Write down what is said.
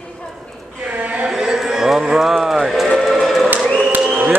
All right.